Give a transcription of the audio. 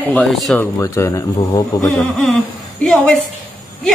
Enggak iso aku baca nek mbuh apa bacane. Ya wis.